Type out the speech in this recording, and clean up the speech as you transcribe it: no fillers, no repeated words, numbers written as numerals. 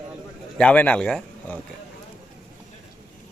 54? Okay.